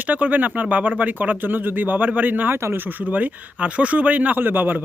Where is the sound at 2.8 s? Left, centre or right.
Right.